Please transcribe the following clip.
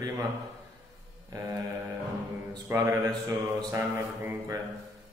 Prima, le squadre adesso sanno che comunque